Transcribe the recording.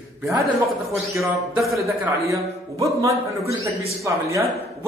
بهذا الوقت اخوتي الكرام بدخل الذكر عليها وبضمن انه كل التكبيس يطلع مليان.